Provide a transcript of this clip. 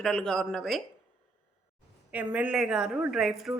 గా ఉన్నవే. ఎమ్మెల్యే గారు డ్రై ఫ్రూట్.